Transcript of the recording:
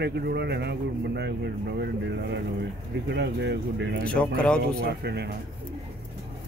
एक जोड़ा लेना, कोई बंदा कोई नवे दिल वाला लवे, केड़ा अग्गे कोई देना। शौक कराओ दूसरा। वास्ते लेना।